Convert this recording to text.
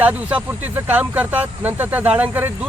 त्या दिवसापुरतीचं काम करतात, नंतर त्या झाडांकडे.